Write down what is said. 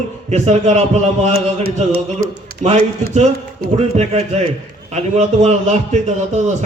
हे सरकार आपल्याला महाआघाडीचं, महायुतीचं उघडून फेकायचं आहे. आणि मला तुम्हाला लास्ट एकदा जाता.